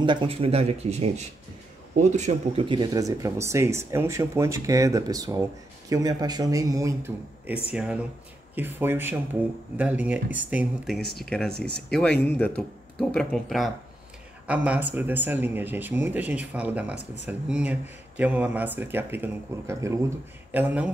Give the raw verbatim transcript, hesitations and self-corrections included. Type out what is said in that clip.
Vamos dar continuidade aqui, gente. Outro shampoo que eu queria trazer pra vocês é um shampoo anti-queda, pessoal, que eu me apaixonei muito esse ano, que foi o shampoo da linha Stem Rutense de Kerasis. Eu ainda tô, tô pra comprar a máscara dessa linha, gente. Muita gente fala da máscara dessa linha, que é uma máscara que aplica no couro cabeludo. Ela não